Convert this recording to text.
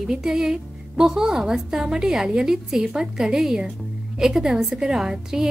ජීවිතයේ බොහෝ අවස්ථා මට යළි යළිත් සිහිපත් කළේය. එක දවසක රාත්‍රියේ.